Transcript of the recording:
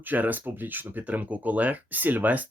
Через публічну підтримку колег Сільвестр.